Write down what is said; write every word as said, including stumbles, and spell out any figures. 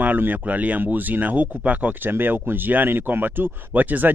Maalum ya kulalia mbuzi, na huku paka wakitembea huku njiani, ni kwamba tu wachezaji.